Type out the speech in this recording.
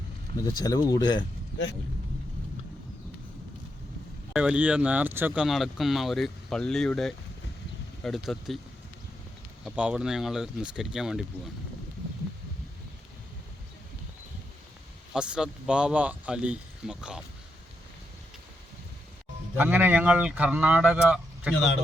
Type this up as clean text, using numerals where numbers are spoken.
നിങ്ങൾക്ക് ചെലവ് കൂടുകയെ. വലിയ നേർച്ചയൊക്കെ നടക്കുന്ന ഒരു പള്ളിയുടെ അടുത്തെത്തി. അപ്പോൾ അവിടുന്ന് ഞങ്ങൾ നിസ്കരിക്കാൻ വേണ്ടി പോവുകയാണ്. ഹസ്രത് ബാബ അലി മഖാം. അങ്ങനെ ഞങ്ങൾ കർണാടക ചെക്ക്.